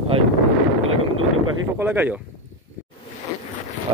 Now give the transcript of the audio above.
Aí, o colega me deu pra gente, foi o colega aí, ó.